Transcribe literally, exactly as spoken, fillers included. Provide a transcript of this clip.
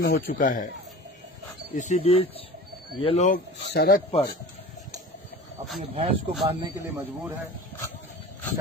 हो चुका है। इसी बीच ये लोग सड़क पर अपनी भैंस को बांधने के लिए मजबूर है।